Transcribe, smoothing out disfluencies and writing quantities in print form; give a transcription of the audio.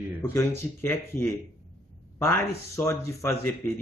Porque a gente quer que pare só de fazer.